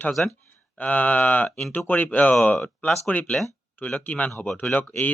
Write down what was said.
Into কৰি plus কৰি পেলাই ধৰি লওক কিমান হ'ব। ধৰি লওক এই।